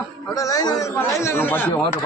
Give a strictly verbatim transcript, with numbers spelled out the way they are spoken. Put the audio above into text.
பத்தி.